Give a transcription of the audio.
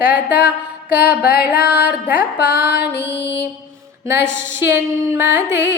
തഥാ കബളാർദ്ധപാണി നശ്യന്മതേ.